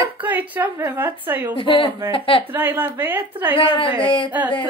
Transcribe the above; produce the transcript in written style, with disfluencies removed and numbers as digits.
Koji čobe bacaju bombe. Trajla be, trajla be.